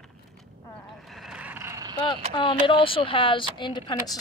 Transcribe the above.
Alright. But it also has independent